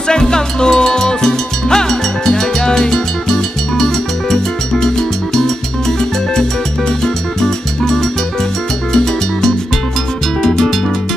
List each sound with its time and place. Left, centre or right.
0.1 s music: left
7.0 s music: centre
8.9 s music: centre